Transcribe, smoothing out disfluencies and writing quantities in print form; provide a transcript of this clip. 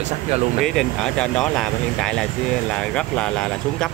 Sắt ra luôn nè. Phía trên ở trên đó là hiện tại là rất là xuống cấp.